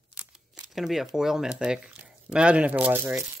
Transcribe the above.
It's going to be a foil mythic. Imagine if it was, right?